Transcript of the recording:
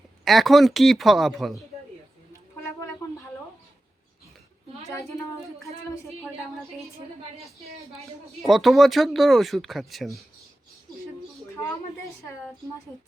এখন কি ফলাফল? ফলাফল এখন ভালো। যার জন্য আমরা ওষুধ খাচ্ছিলাম, সেই ফলটা আমরা পেয়েছি। কত বছর ধরে ওষুধ খাচ্ছেন? ওষুধ খাওয়া আমাদের 7 মাস হচ্ছে।